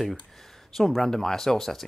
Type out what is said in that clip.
To some random ISO setting.